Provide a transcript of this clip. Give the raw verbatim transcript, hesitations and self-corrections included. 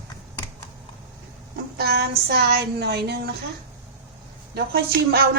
น้ำตาลทรายหน่อยนึงนะคะ เดี๋ยวค่อยชิมเอานะ